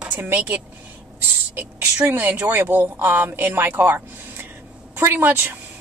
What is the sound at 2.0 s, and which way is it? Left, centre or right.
A woman's voice, right.